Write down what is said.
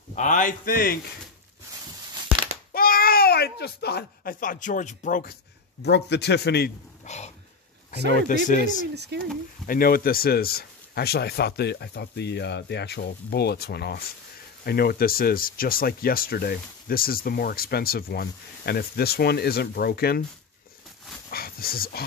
I think. Oh, I thought George broke the Tiffany. Oh, I know what this is. I didn't mean to scare you. I know what this is. Actually, I thought the actual bullets went off. I know what this is. Just like yesterday, this is the more expensive one. And if this one isn't broken, oh, this is